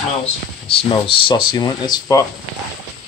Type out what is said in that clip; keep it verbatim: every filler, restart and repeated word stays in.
Smells. It smells succulent as fuck.